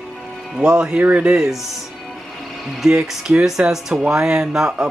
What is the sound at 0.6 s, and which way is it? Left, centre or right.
Speech, centre.